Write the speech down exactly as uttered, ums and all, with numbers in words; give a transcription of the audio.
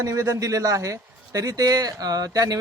निवेदन दिलेलं आहे, तरी ते अ, त्या निवेदन.